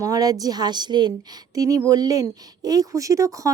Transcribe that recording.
মহারাজজি হাসলেন। তিনি বললেন, এই খুশি তো।